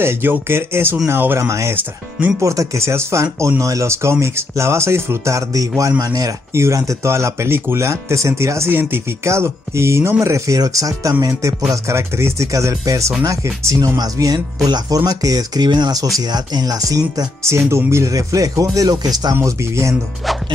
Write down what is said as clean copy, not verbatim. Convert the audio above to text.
Del Joker es una obra maestra. No importa que seas fan o no de los cómics, la vas a disfrutar de igual manera, y durante toda la película te sentirás identificado. Y no me refiero exactamente por las características del personaje, sino más bien por la forma que describen a la sociedad en la cinta, siendo un vil reflejo de lo que estamos viviendo.